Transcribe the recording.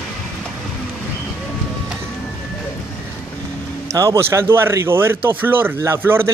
Estamos buscando a Rigoberto Flor, la flor del